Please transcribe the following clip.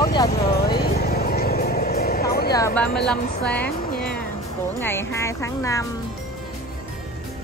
6 giờ rưỡi, 6 giờ 35 sáng nha, của ngày 2 tháng 5.